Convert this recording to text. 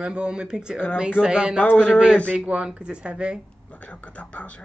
Remember when we picked it up, me saying that's going to be a big one because it's heavy. Look how good that Bowser.